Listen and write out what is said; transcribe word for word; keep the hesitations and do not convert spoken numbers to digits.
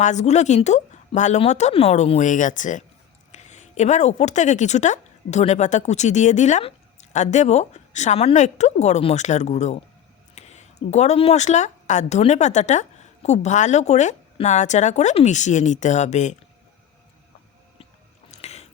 মাছগুলো কিন্তু ভালো মতো নরম হয়ে গেছে। এবার ওপর থেকে কিছুটা ধনেপাতা কুচি দিয়ে দিলাম আর দেব সামান্য একটু গরম মশলার গুঁড়ো। গরম মশলা আর ধনে পাতাটা খুব ভালো করে নাড়াচাড়া করে মিশিয়ে নিতে হবে।